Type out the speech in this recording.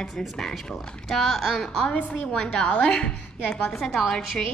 It's in Spanish below. Obviously $1. Yeah, I bought this at Dollar Tree.